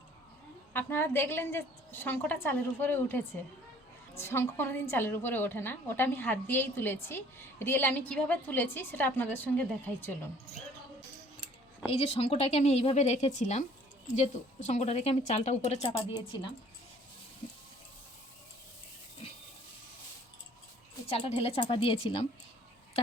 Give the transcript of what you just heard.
আপনারা দেখলেন যে শঙ্খটা চালের উপরে উঠেছে। শঙ্খ কোনোদিন চালের উপরে ওঠে না, ওটা আমি হাত দিয়েই তুলেছি। রিয়েল আমি কিভাবে তুলেছি সেটা আপনাদের সঙ্গে দেখাই, চলুন। এই যে শঙ্খটাকে আমি এইভাবে রেখেছিলাম, যেহেতু শঙ্খটা রেখে আমি চালটা উপরে চাপা দিয়েছিলাম, এই চালটা ঢেলে চাপা দিয়েছিলাম।